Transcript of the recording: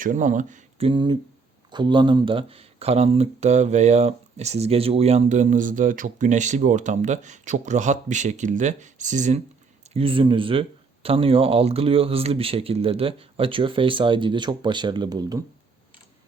Ama günlük kullanımda, karanlıkta veya siz gece uyandığınızda çok güneşli bir ortamda çok rahat bir şekilde sizin yüzünüzü tanıyor, algılıyor, hızlı bir şekilde de açıyor. Face ID'de çok başarılı buldum.